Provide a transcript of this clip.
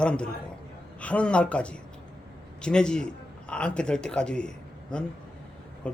사람들이고 하는 날까지 지내지 않게 될 때까지는.